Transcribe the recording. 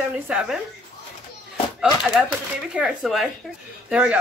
77. Oh, I gotta put the baby carrots away. There we go.